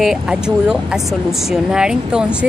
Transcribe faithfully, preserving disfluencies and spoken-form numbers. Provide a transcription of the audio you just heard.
Ayudo a solucionar entonces.